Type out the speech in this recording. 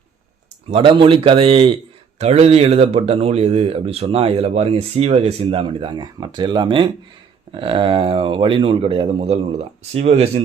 வடமொழி கதையை தழுவி எழுதப்பட்ட நூல் எது அப்படின்னு சொன்னால் இதில் பாருங்கள், சீவக சிந்தாமணி தாங்க. மற்ற எல்லாமே வழிநூல் கிடையாது, முதல் நூல் தான். சீவக.